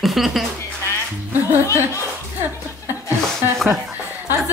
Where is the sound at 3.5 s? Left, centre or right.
Centre.